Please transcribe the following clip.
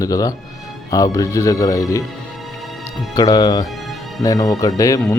కదా, ఆ బ్రిడ్జ్ దగ్గర ఇది. ఇక్కడ నేను ఒక డే ముందు.